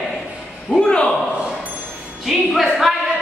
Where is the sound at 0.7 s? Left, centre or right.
Centre.